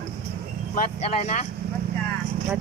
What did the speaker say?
วัดอะไรนะ วัดกลาง วัด